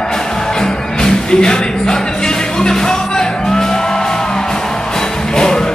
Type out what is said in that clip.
Die Herren, hattet ihr eine gute Pause?